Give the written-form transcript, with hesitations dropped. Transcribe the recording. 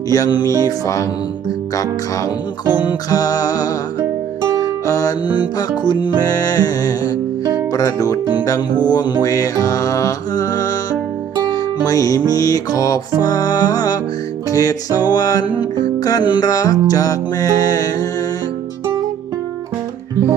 ยังมีฝั่งกักขังคงคา อันพระคุณแม่ ประดุจดังห่วงเวหา ไม่มีขอบฟ้า เขตสวรรค์กั้นรักจากแม่